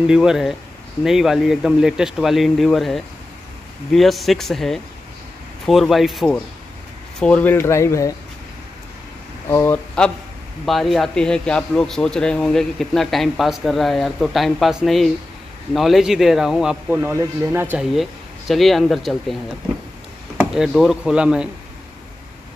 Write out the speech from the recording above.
Endeavour है, नई वाली एकदम लेटेस्ट वाली इंडीवर है, BS6 है, 4x4 4 wheel drive है। और अब बारी आती है कि आप लोग सोच रहे होंगे कि कितना टाइम पास कर रहा है यार, तो टाइम पास नहीं, नॉलेज ही दे रहा हूँ आपको, नॉलेज लेना चाहिए। चलिए अंदर चलते हैं। अब ये डोर खोला मैं।